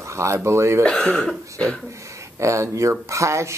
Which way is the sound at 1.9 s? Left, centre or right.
Right.